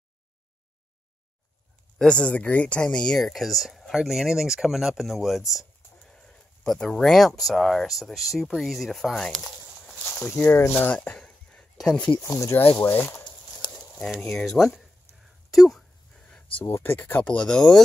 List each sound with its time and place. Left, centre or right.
2.0 s speech: centre
3.2 s speech: centre
6.0 s sheep: centre
6.8 s speech: centre
9.1 s speech: centre
10.2 s speech: left
11.0 s a sound: centre
12.2 s speech: left
12.9 s speech: left
14.3 s speech: centre
16.3 s a sound: left
16.7 s speech: left
17.2 s speech: left
17.5 s speech: centre